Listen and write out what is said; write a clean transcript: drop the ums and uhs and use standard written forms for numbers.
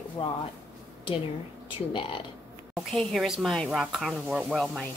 Raw dinner Twomad. Okay, here is my raw carnivore, well, my